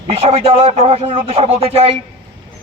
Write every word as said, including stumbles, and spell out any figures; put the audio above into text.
বিশ্ববিদ্যালয় প্রশাসনের উদ্দেশ্যে বলতে চাই।